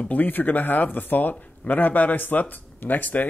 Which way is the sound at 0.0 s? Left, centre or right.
Left.